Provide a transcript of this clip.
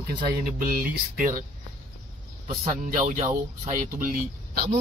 Mungkin saya ini beli setir, pesan jauh-jauh saya itu beli. Tak.